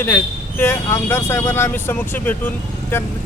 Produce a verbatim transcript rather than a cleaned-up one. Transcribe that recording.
ते आमदार साहेबांना आम्ही समक्ष भेटून त्यां.